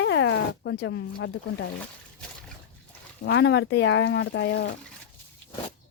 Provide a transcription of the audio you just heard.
కొంచెం అద్దుకుంటుంది. వాన పడితే ఏమేమాడతాయో.